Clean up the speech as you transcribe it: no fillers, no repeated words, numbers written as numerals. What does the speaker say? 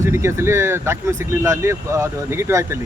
ಕೇಸಲ್ಲಿ ಡಾಕ್ಯುಮೆಂಟ್ ಸಿಗಲಿಲ್ಲ, ಅಲ್ಲಿ ಅದು ನೆಗೆಟಿವ್ ಆಯ್ತು ಅಲ್ಲಿ.